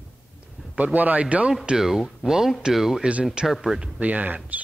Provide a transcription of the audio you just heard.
But what I don't do, won't do, is interpret the ants.